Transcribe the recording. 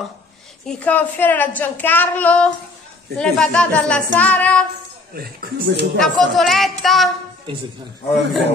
Il cavolfiore alla Giancarlo, le patate alla Sara, la cotoletta.